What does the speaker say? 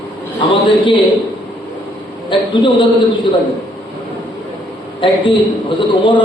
আমাদেরকে এক দুটো উদাহরণ দিয়ে বুঝতে পারবেন। একদিন হযরত ওমর।